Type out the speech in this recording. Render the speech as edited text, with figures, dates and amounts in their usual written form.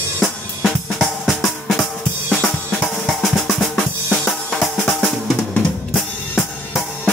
(no speech)